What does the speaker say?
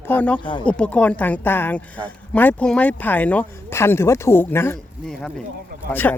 พ่อเนาะอุปกรณ์ต่างๆ ไม้พงไม้ไผ่เนาะพันถือว่าถูกนะ นี่ครับนี่ ใช่